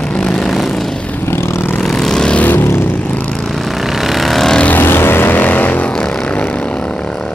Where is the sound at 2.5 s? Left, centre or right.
Left.